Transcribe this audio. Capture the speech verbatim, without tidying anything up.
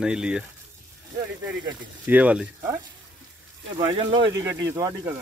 नहीं लिए। तेरी तेरी गड्डी? ये वाली। हाँ? ये भाईजान लोहे की गड्डी है, ਤੁਹਾਡੀ।